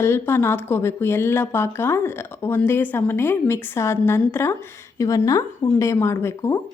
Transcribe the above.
ಸ್ವಲ್ಪ ನಾದ್ಕೋಬೇಕು. ಎಲ್ಲ ಪಾಕ ಒಂದೇ ಸಮನೆ ಮಿಕ್ಸ್ ಆದ ನಂತರ ಇವನ್ನು ಉಂಡೆ ಮಾಡಬೇಕು.